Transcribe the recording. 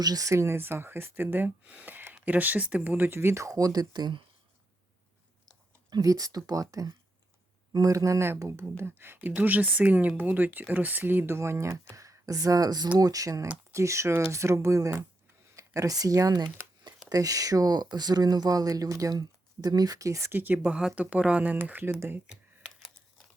Дуже сильний захист іде. І рашисти будуть відходити, відступати. Мирне небо буде. І дуже сильні будуть розслідування за злочини, ті, що зробили росіяни, те, що зруйнували людям домівки, скільки багато поранених людей.